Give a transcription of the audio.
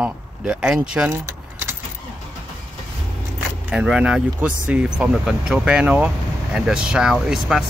The engine, and right now you could see from the control panel, and the sound is Xmax.